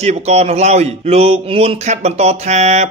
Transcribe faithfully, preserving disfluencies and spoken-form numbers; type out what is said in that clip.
ជីវករនោះឡើយ។ លោកងួនខាត់បន្តថា